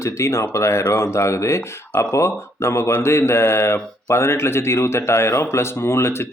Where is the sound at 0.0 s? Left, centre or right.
Left.